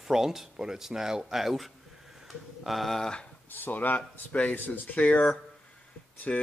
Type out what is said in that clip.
Front, but it's now out. So that space is clear to